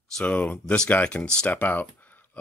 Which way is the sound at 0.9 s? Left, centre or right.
Left.